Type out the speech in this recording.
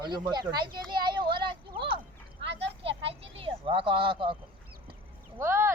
ખેખાઈ jelly આયો હો, રાખજો હો, આગળ ખેખાઈ જેલી. વાકો વાકો વાકો. વો.